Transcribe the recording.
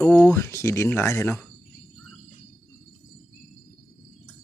โอ้ ขี้ดินหลายแท้เนาะ